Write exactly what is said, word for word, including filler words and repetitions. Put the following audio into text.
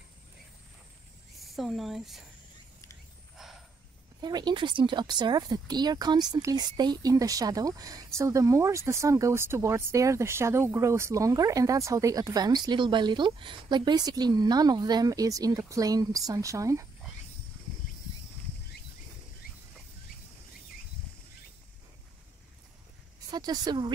So nice. Very interesting to observe, the deer constantly stay in the shadow. So the more the sun goes towards there, the shadow grows longer, and that's how they advance little by little. Like basically none of them is in the plain sunshine. Such a serene